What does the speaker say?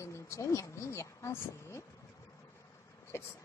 नीचे, यानी यहाँ से फिर से।